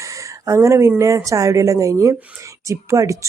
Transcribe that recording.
അങ്ങനെ പിന്നെ ചായകുടിയെല്ലാം കഴിഞ്ഞ് ചിപ്പ് അടിച്ചു.